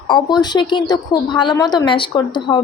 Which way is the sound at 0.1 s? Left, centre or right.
Centre.